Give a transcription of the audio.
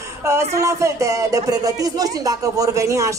Sunt la fel de pregătiți, nu știm dacă vor veni așa.